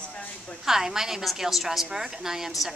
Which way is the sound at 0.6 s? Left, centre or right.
Centre.